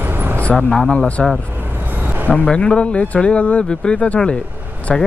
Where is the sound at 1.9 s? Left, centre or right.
Right.